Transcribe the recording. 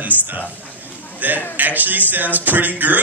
And stuff. That actually sounds pretty groovy.